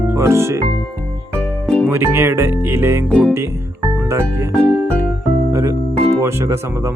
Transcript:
കുറച്ച് മുരിങ്ങയുടെ ഇലയും കൂട്ടി ഉണ്ടാക്കിയ ഒരു പോഷക.